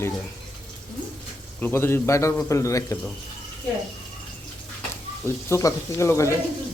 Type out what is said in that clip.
কত বাটার পাপেল রেখে দাও, ওই চোখা থেকে গেল।